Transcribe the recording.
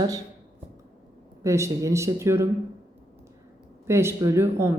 5 ile genişletiyorum. 5 bölü 15.